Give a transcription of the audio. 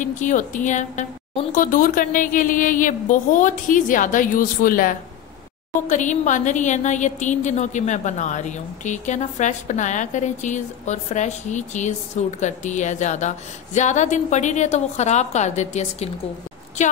जिनकी होती हैं उनको दूर करने के लिए ये बहुत ही ज़्यादा यूज़फुल है। वो क्रीम बन रही है ना, ये 3 दिनों की मैं बना रही हूँ, ठीक है ना। फ्रेश बनाया करें चीज़ और फ्रेश ही चीज़ सूट करती है। ज़्यादा ज़्यादा दिन पड़ी रहे तो वो ख़राब कर देती है स्किन को।